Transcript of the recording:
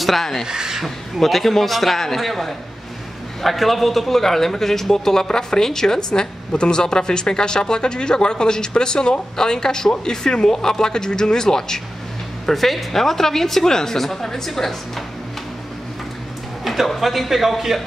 Mostrar, né? Vou ter que mostrar, né? Aqui ela voltou pro lugar. Lembra que a gente botou lá pra frente antes, né? Botamos ela pra frente pra encaixar a placa de vídeo. Agora, quando a gente pressionou, ela encaixou e firmou a placa de vídeo no slot. Perfeito? É uma travinha de segurança, né? Isso, uma travinha de segurança. Então, tu vai ter que pegar o que?